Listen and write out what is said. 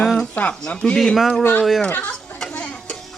สับน้ำ ดูดีมากเลยอ่ะ